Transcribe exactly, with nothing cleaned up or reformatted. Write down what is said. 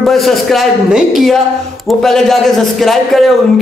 Subscribe नहीं किया वो पहले जाके सब्सक्राइब करे। उनके।